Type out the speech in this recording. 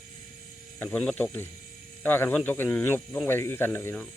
คันฝนบ่ตกนี่ แต่ว่าคันฝนตกก็ยุบลงไปคือกันนะพี่น้อง